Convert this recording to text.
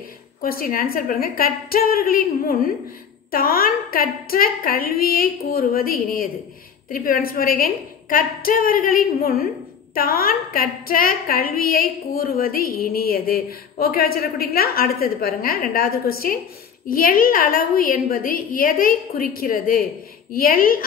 Question answer பாருங்க. கற்றவர்களின் முன் தான் கற்ற கல்வியை கூறுவது இனியது. திருப்பி once more again, கற்றவர்களின் முன் தான் கற்ற கல்வியை கூறுவது இனியது. ஓகே வச்சிடக்கூடியங்களா? அடுத்தது பாருங்க, ரெண்டாவது கொஸ்டின், எல் அளவு என்பது எதை குறிக்கிறது? எல்.